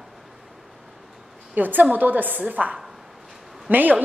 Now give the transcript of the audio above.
有这么多的死法，没有。